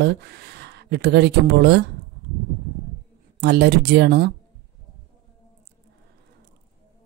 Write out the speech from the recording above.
ഇട്ട് കഴിക്കുമ്പോൾ നല്ല രുചിയാണ്.